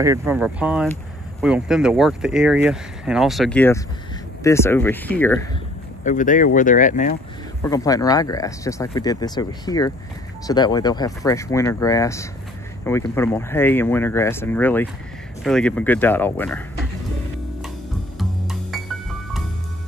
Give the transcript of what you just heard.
Here in front of our pond, we want them to work the area and also give this over here, over there where they're at now, we're gonna plant ryegrass just like we did this over here, so that way they'll have fresh winter grass and we can put them on hay and winter grass and really, really give them a good diet all winter.